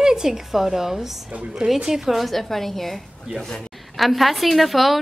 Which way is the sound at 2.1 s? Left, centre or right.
Centre.